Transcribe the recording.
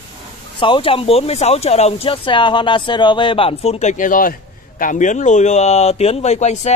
646 triệu đồng chiếc xe Honda CR-V bản full kịch này rồi. Cảm biến lùi tiến vây quanh xe.